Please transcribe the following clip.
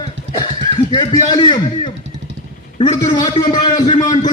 KP ആലിയും ഇവിടുത്തെ ഒരു ward മെമ്പറായ ശ്രീമാൻ.